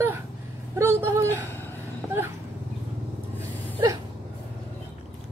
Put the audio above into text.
Rung tơ. Aduh. Aduh.